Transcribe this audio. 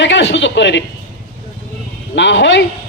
দেখার সুযোগ করে দিন, না হয়।